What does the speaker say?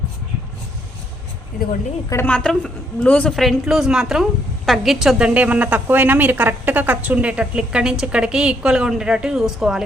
ఇదిగోండి, ఇక్కడ మాత్రం loose, front loose మాత్రం తగ్గించొద్దండి. ఏమన్నా తక్కువైనా మీరు కరెక్ట్గా ఖర్చు ఉండేటట్లు ఇక్కడి నుంచి ఇక్కడికి ఈక్వల్గా ఉండేటట్టు చూసుకోవాలి.